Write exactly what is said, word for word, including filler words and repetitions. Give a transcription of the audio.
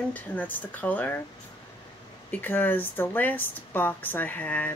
And that's the color. Because the last box I had,